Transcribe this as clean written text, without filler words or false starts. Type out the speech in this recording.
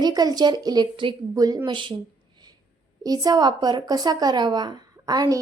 Agriculture electric bull machine हिचा वापर कसा करावा आणि.